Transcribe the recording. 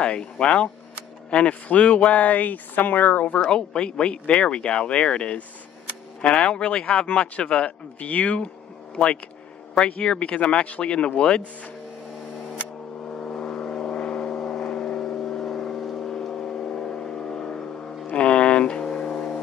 Well, and it flew away somewhere over, oh, wait, wait, there we go, there it is. And I don't really have much of a view, like, right here because I'm actually in the woods. And